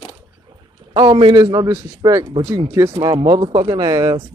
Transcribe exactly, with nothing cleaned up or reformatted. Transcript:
I don't mean there's no disrespect, but you can kiss my motherfucking ass.